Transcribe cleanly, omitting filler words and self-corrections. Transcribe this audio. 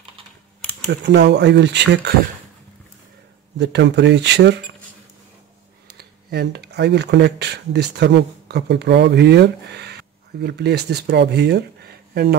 But now I will check the temperature and I will connect this thermocouple probe here. I will place this probe here, and